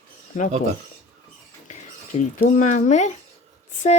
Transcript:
O No tu. tak. Czyli tu mamy C.